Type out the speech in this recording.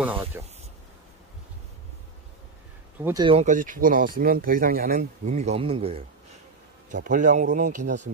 나왔죠. 두 번째 여왕까지 죽어 나왔으면 더 이상 야는 의미가 없는 거예요. 자, 벌량으로는 괜찮습니다.